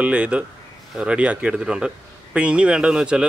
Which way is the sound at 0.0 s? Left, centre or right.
Centre.